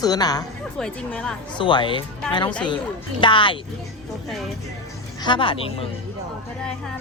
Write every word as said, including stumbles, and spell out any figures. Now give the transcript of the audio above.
ซื้อนะ สวยจริงไหมล่ะ สวย ไม่ต้องซื้อ ได้ โอเค ห้าบาทเองมึง ก็ได้ห้า